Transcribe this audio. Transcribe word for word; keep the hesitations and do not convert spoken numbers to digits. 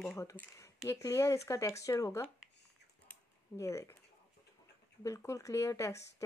बहुत हूँ। ये क्लियर इसका टेक्सचर होगा, ये देखें बिल्कुल क्लियर।